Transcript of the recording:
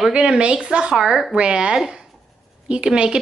We're going to make the heart red. You can make it